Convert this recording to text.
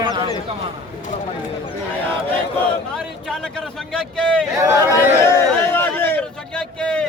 Lorry ಚಾಲಕರ ಸಂಘಕ್ಕೆ, ಚಾಲಕರ ಸಂಘಕ್ಕೆ.